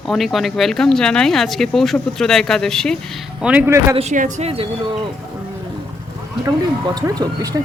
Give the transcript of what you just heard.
অনেক অনেক welcome জানাই। আজকে পৌষপুত্রদা একাদশী। অনেকগুলো একাদশী আছে যেগুলো মোটামুটি বছরে 24টা।